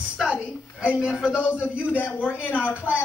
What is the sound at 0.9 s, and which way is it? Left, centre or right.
Speech, centre.